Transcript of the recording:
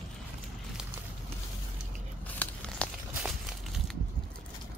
(no speech)